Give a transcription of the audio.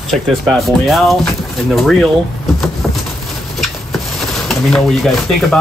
Check this bad boy out in the reel. Let me know what you guys think about.